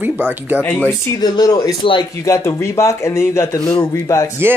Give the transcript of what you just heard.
Reebok. You got and you see the little. It's like you got the Reebok and then you got the little Reeboks.